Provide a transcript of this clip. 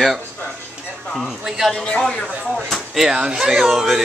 Yep. What you got in there? Oh, you're recording. Yeah, I'm just making a little video.